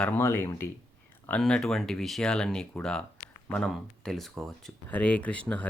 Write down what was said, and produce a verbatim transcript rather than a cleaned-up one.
కర్మలు ఏమిటి అన్నటువంటి విషయాలన్నీ కూడా మనం తెలుసుకోవచ్చు. హరే కృష్ణ.